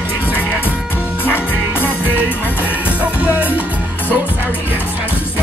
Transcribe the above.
Again. My pay, my pay, my pay. So sorry and sad to say.